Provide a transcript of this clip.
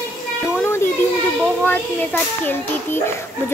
दोनों दीदी मुझे बहुत मेरे साथ खेलती थी, मुझे।